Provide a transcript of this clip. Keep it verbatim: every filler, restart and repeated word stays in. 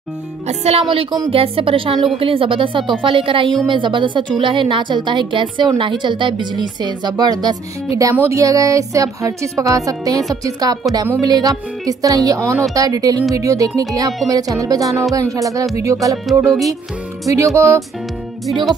अस्सलाम वालेकुम। गैस से परेशान लोगों के लिए ज़बरदस्त सा तोहफ़ा लेकर आई हूँ मैं। ज़बरदस्त सा चूल्हा है, ना चलता है गैस से और ना ही चलता है बिजली से। ज़बरदस्त ये डेमो दिया गया है, इससे आप हर चीज़ पका सकते हैं। सब चीज़ का आपको डेमो मिलेगा, किस तरह ये ऑन होता है। डिटेलिंग वीडियो देखने के लिए आपको मेरे चैनल पर जाना होगा। इंशाअल्लाह ताला वीडियो कल अपलोड होगी। वीडियो को वीडियो को।